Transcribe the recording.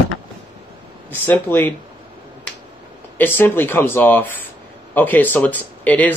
It simply comes off. Okay, so it is